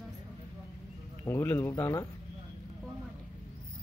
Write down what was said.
உங்கள் வீட்டிலேருந்து கூப்பிட்டாங்கன்னா? போக மாட்டேன்.